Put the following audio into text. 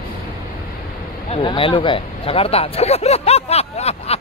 Oh, melu kae. Jakarta. Jakarta.